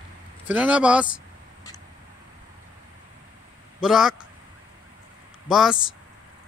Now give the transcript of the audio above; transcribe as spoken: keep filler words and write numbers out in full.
Frene bas. Bırak. Bas.